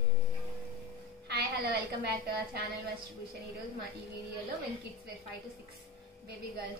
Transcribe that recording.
Hi, hello, welcome back to our channel Vastrabhushan. ఈరోజు మా ఈ వీడియోలో మేము kids wear 5 to 6 baby girls.